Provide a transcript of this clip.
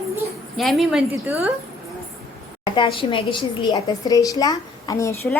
न्यामी म्हणते तू. आता अशी मॅगी शिजली. आता श्रेषला आणि यशूला.